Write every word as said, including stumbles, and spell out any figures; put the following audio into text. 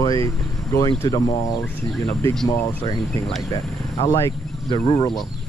Going to the malls, you know, big malls or anything like that. I like the rural.